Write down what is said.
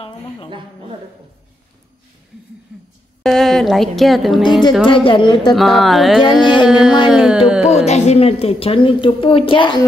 Lấy kia tụi mình tụi mà lấy tụi bố ta xin mình để cho những tụi bố cha.